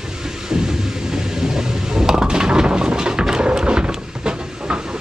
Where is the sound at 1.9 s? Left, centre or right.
Centre.